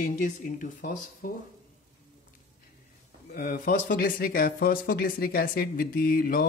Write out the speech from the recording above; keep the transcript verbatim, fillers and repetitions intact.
Changes into phospho uh, phosphoglyceric uh, phosphoglyceric acid with the law.